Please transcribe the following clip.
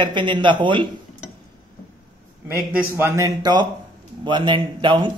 Hairpin in the hole. Make this one end top, one end down.